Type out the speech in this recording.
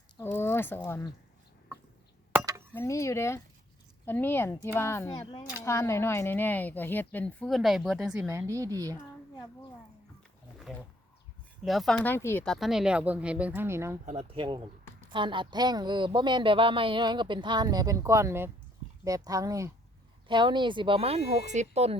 โอ้ยสะอ่อน มันมีอยู่เด้ มันมีอันที่ว่าอัน ถ่านน้อยๆแน่ๆก็เฮ็ดเป็นฟืนได้เบิดจังซี่แหมดีดี แท่ง เหลือฟังทางที่ตัดท่านนี้แล้วเบิ่งให้เบิ่งทางนี้นำ ท่านอัดแท่งครับ ถ่านอัดแท่งเออบ่แม่นแบบว่าไม้น้อยๆก็เป็นถ่านแหมเป็นก้อนแหมแบบถังนี่ แถวนี้สิประมาณ60ต้น